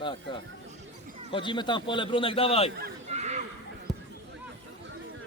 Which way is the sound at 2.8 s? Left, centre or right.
Right.